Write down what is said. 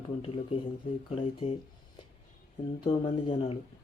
Locations. ఇక్కడైతే ఎంతోమంది జనాలు.